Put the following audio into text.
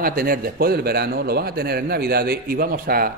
A tener después del verano, lo van a tener en Navidades y vamos a